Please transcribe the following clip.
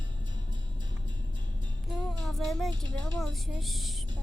Bu AVM gibi ama alışveriş.